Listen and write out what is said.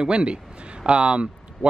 Windy. What